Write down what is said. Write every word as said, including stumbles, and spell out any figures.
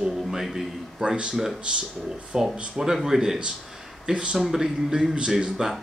or maybe bracelets or fobs, whatever it is. If somebody loses that